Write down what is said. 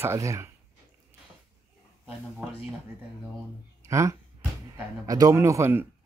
Sa de. Ha? Adom nu khon.